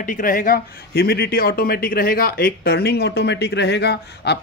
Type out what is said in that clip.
रहेगा, humidity automatic रहेगा, एक टर्निंग ऑटोमेटिक रहेगा। आप।